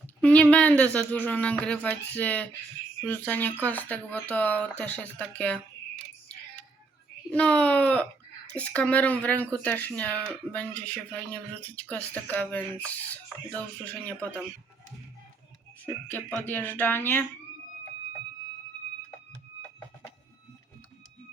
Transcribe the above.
Nie będę za dużo nagrywać z wrzucania kostek, bo to też jest takie. No, z kamerą w ręku też nie będzie się fajnie wrzucać kostek, a więc do usłyszenia potem. Szybkie podjeżdżanie.